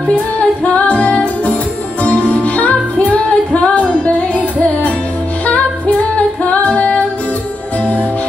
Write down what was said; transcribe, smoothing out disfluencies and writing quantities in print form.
Feel it coming. I feel it coming, baby. I feel it coming.